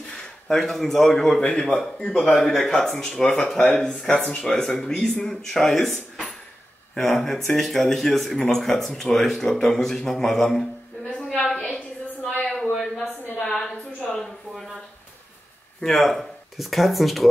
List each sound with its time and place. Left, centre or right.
0.5 s speech: centre
4.1 s speech: centre
4.5 s speech: centre
11.2 s a sound: centre
12.7 s a sound: centre
15.8 s speech: centre